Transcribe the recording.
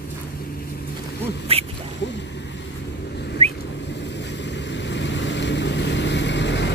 Uy.